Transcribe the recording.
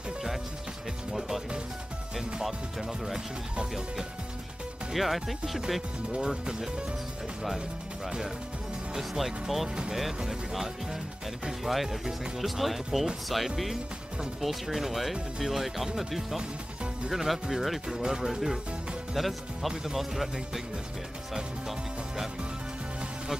If Draxus just hits more buttons in Fox's general direction, he just won't be able to get him. Yeah, I think he should make more commitments. Right. Yeah. Just like full commit on every option, and if he's right every single time. Just like hold side B from full screen away and be like, I'm gonna do something. You're gonna have to be ready for whatever I do. That is probably the most threatening thing in this game, aside from Donkey Kong grabbing you.